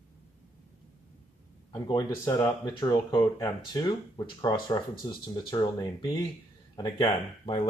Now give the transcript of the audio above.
I'm going to set up material code M2, which cross-references to material name B. And again, my